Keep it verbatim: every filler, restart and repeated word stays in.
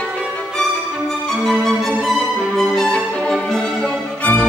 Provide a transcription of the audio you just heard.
(no speech)